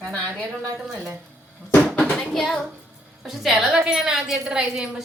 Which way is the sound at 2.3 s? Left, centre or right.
Centre.